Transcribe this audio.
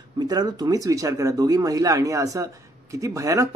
मित्रांनो, तुम्हीच विचार करा, दोघी महिला आणि असं किती भयानक.